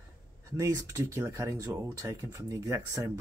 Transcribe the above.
And these particular cuttings were all taken from the exact same